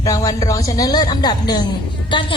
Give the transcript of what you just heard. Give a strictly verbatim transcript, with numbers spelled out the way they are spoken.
รางวัลรองชนะเลิศอันดับหนึ่งการแข่ง